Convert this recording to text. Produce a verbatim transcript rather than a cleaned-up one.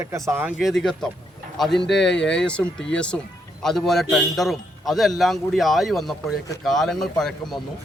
ഒക്കെ സാങ്കേതികത്വം, അതിന്റെ എ എസും ടി എസും അതുപോലെ ടെൻഡറും അതെല്ലാം കൂടി ആയി വന്നപ്പോഴേക്ക് കാലങ്ങൾ പഴക്കം വന്നു.